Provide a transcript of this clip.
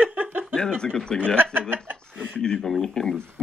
Yeah, that's a good thing. Yeah, so that's easy for me.